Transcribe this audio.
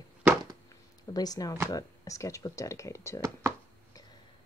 At least now I've got a sketchbook dedicated to it.